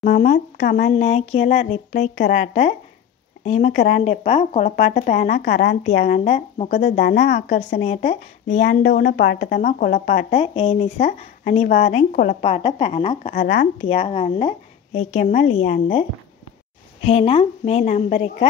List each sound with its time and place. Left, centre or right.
0.2 s speech: left
3.7 s speech: left
4.0 s speech: left
5.9 s speech: left
12.4 s speech: left
13.3 s speech: left